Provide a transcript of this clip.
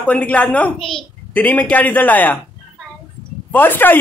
कौन सी क्लास में हो? 3 में क्या रिजल्ट आया? फर्स्ट आई।